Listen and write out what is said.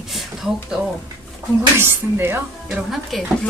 더욱더 궁금해지는데요. 여러분 함께.